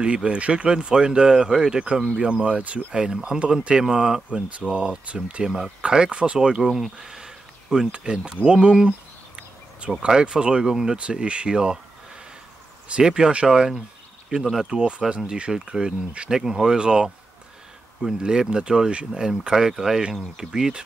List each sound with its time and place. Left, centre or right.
0.0 s speech: right
2.2 s speech: right
4.5 s speech: right
5.4 s speech: centre
5.8 s speech: centre
11.0 s speech: right
12.8 s speech: centre
14.4 s speech: centre